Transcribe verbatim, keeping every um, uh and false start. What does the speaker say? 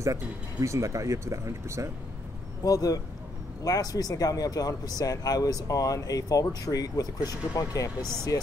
Is that the reason that got you up to that hundred percent? Well, the last reason that got me up to a hundred percent, I was on a fall retreat with a Christian group on campus, C S.